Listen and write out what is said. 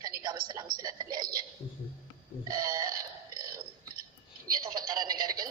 ከኔ ጋር በሰላም ስለተለያየን የተፈጠረ ነገር ግን።